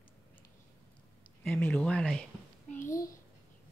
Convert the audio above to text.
แม่ไม่รู้ว่าอะไร ไหน